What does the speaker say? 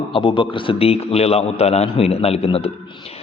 അബൂബക്കർ സിദ്ദീഖ് റളിയല്ലാഹു തആല അൻഹുവിന് നൽകുന്നത്.